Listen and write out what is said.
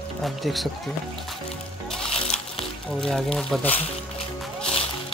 आप देख सकते हो। और ये आगे में बतख है।